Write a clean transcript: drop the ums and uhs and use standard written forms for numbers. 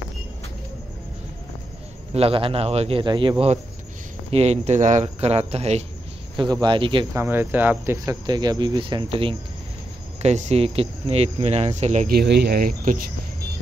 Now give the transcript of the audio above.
लगाना वगैरह, ये बहुत ये इंतज़ार कराता है क्योंकि बारी के काम रहता है। आप देख सकते हैं कि अभी भी सेंटरिंग कैसी कितने इत्मीनान से लगी हुई है। कुछ।